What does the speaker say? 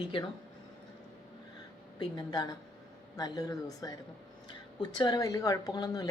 ഇരിക്കണം. പിന്നെന്താണ്, നല്ലൊരു ദിവസമായിരുന്നു. ഉച്ചവരെ വലിയ കുഴപ്പങ്ങളൊന്നുമില്ല.